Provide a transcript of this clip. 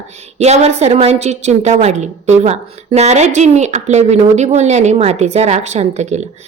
यावर सर्वांची चिंता वाढली. तेव्हा नारदजींनी आपल्या विनोदी बोलण्याने मातेचा राग शांत केला.